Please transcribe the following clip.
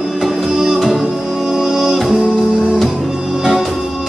(no speech)